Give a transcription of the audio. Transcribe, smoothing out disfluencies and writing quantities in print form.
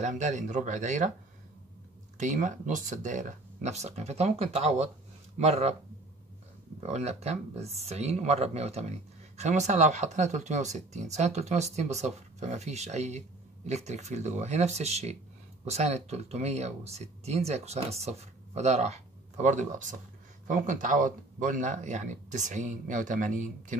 ده لأن ربع دايرة قيمة، نص الدايرة نفس القيمة. فأنت ممكن تعوض مرة قلنا بكام؟ ب90، ومرة ب180. خلينا مثلا لو حطينا 360، sine 360 بصفر، فما فيش أي electric field جوه. هي نفس الشيء cosine 360 زي cosine الصفر، فده راح، فبرضه يبقى بصفر. فممكن تعوض قلنا يعني ب90، 180، 200.